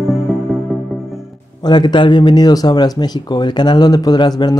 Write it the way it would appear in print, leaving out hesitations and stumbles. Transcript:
Hola, ¿qué tal? Bienvenidos a Obras México, el canal donde podrás ver